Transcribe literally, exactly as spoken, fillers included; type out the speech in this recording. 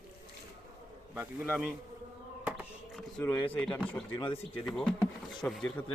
বাকিগুলো আমি কিছু রয়েছে, এটা আমি সবজির মাঝে ছিটিয়ে দিব। সবজির ক্ষেত্রে।